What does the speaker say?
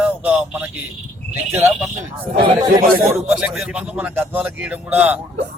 ఒక మనకి లెక్చరా పనులు, సూపర్ లెక్చర్ పనులు మన గద్వాలకి ఇవ్వడం కూడా.